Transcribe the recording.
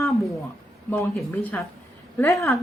ามัว มองเห็นไม่ชัด และหาก